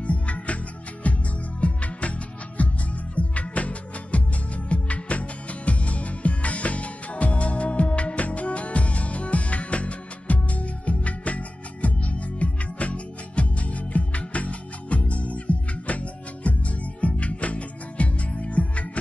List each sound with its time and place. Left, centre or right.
0.0 s music: left